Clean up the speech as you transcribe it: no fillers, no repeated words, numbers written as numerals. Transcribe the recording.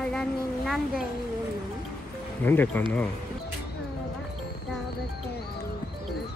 になんでいるの？なんでかな。動物園に。